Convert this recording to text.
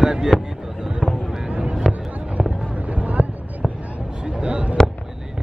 Tres viejitos, the little old man. The white lady.